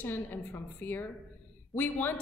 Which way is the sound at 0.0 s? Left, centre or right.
Left.